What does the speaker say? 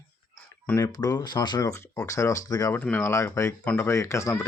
మనం ఎప్పుడు సంవత్సరానికి ఒకసారి వస్తుంది కాబట్టి మేము అలాగే పైకి కొండపై ఎక్కేస్తాం.